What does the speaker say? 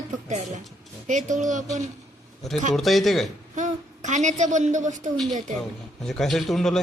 फक्त याला. हे तोडू आपण. अरे, तोडता येते काय? हा, खाण्याचा बंदोबस्त होऊन जाते. हो का? म्हणजे काय तोडून राहिला?